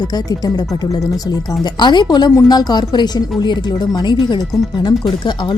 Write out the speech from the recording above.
திட்டமிடப்பட்டுள்ளதுன்னு சொல்லியிருக்காங்க. அதே போல முன்னாள் கார்ப்பரேஷன் ஊழியர்களோட மனைவிகளுக்கும் பணம் கொடுக்க